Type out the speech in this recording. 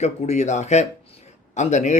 கூடியதாக அந்த.